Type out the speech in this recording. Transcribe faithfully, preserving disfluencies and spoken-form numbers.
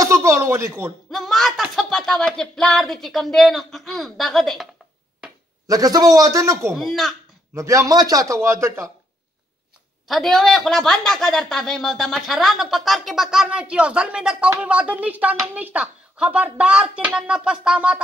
تاسو دواړو ولې کول؟ نو ما ته څه پته وه چې پلار دې چې کوم دی نو دغه دی. لکه زه به واده نه کوم. نه. نو بیا ما چاته واده کا؟ څه دې ووایې؟ خوله بنده که درته وایم، او د مشرانو په کار کې به کار نه چې یو ځل مې درته ووایي واده نشته نو نشته. خبردار چې نن نه پس تا ما ته.